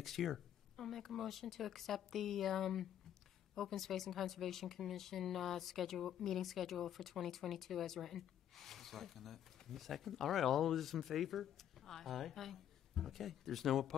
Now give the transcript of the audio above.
Next year. I'll make a motion to accept the Open Space and Conservation Commission meeting schedule for 2022 as written. Second it. Any second? All right, all those in favor? Aye. Aye. Aye. Okay, there's no opposed.